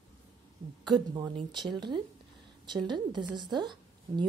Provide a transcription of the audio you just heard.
Good morning, children. Children, this is the new